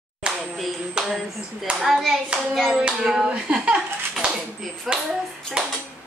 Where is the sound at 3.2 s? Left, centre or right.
Right.